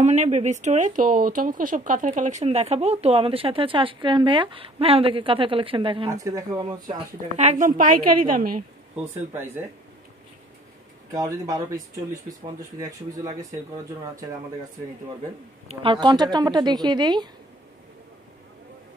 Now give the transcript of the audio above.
মানে বেবি স্টোরে। তো চমৎকার সব কাঁথার কালেকশন দেখাবো। তো আমাদের সাথে আছে আশিক রাহান ভাইয়া। ভাই, আমাদেরকে কাঁথার কালেকশন দেখান। আজকে দেখাবো আমরা হচ্ছে 80 টাকা একদম পাইকারি দামে, হোলসেল প্রাইসে। কারো যদি 12 piece, 40 piece, 50 piece, 100 piece লাগে সেল করার জন্য, চাইলে আমাদের কাছ থেকে নিতে পারবেন। আর কন্টাক্ট নাম্বারটা দেখিয়ে দেই।